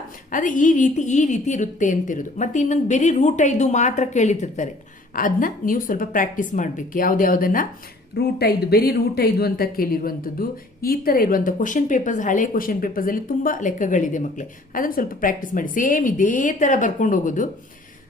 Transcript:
ಆದರೆ ಈ ರೀತಿ ಇರುತ್ತೆ ಅಂತಿರೋದು. ಮತ್ತೆ ಇನ್ನೊಂದು ಬೇರೆ √5 ಮಾತ್ರ ಕೇಳಿತಿರ್ತಾರೆ. ಅದನ್ನ ನೀವು ಸ್ವಲ್ಪ ಪ್ರಾಕ್ಟೀಸ್ ಮಾಡಬೇಕು. ಯಾವ್ದ್ಯಾವ್ದನ್ನ √5, ಬರೀ √5 ಅಂತ ಕೇಳಿರುವಂಥದ್ದು. ಈ ಥರ ಇರುವಂಥ ಕ್ವಶನ್ ಪೇಪರ್ಸ್, ಹಳೆ ಕ್ವಶನ್ ಪೇಪರ್ಸಲ್ಲಿ ತುಂಬ ಲೆಕ್ಕಗಳಿದೆ ಮಕ್ಕಳೇ. ಅದನ್ನು ಸ್ವಲ್ಪ ಪ್ರಾಕ್ಟೀಸ್ ಮಾಡಿ. ಸೇಮ್ ಇದೇ ಥರ ಬರ್ಕೊಂಡು ಹೋಗೋದು.